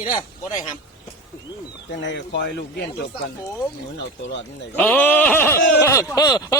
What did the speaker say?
เด้อบ่ได้หำ จังไดก็คอยลูกเรียนจบกันหมุนเอาตัวรอดนี่ได้ เออเออเออ